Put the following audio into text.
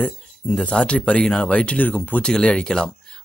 இந்த சாற்றை பருகினால் வயிற்றில் இருக்கும் பூச்சிகளை அழிக்கலாம்.